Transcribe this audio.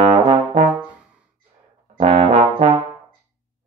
(no speech)